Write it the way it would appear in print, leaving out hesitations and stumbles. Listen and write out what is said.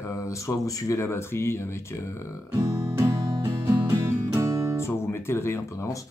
Soit vous suivez la batterie avec... soit vous mettez le Ré un peu en avance.